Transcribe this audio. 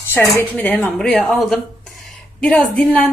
Şerbetimi de hemen buraya aldım. Biraz dinlen.